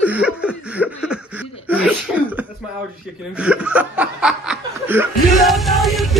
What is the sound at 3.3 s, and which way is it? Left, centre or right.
Chuckle, centre.